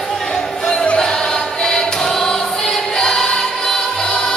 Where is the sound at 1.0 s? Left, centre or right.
Centre.